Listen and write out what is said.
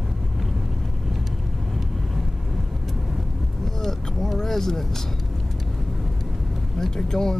Look, more residents. They're going.